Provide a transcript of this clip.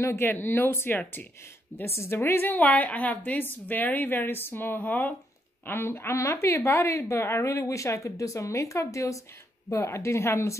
No get no CRT. This is the reason why I have this very, very small haul. I'm happy about it, but I really wish I could do some makeup deals, but I didn't have no.